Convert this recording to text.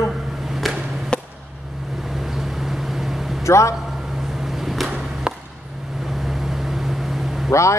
Drop. Rise.